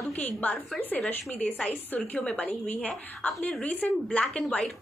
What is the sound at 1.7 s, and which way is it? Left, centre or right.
A woman's voice, left.